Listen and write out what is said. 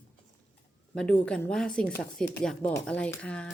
มาดูกันว่าสิ่งศักดิ์สิทธิ์อยากบอกอะไรคะ